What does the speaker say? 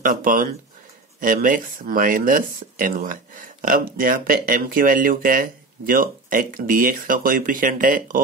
Upon mx minus ny। अब यहाँ पे m की वैल्यू क्या है, जो एक dx का कोएफिशिएंट है।